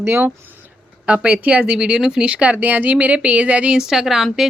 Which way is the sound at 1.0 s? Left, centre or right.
Centre.